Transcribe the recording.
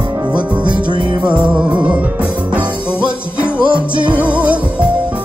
What they dream of, what you won't do.